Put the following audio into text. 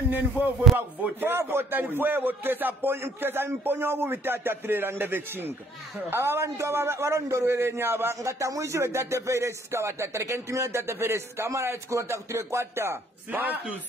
Ni fwebo bakuvota. Fwavota ni fwebo, tukesa mponya ububi tata, tulelanda fye cishinka. Aba bantu aba balondolweleni aba, nga tamwishibe data fye ilecitika batata, lekeni tumyebe data fye ilecitika, amalaiti kuno takutulekwata.